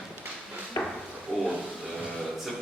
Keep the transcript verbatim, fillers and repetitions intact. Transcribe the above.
От, е, це.